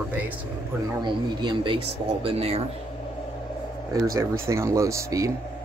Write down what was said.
Base. I'm gonna put a normal medium base bulb in there. There's everything on low speed.